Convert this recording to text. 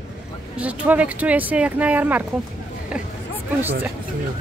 Że człowiek czuje się jak na jarmarku. Spójrzcie.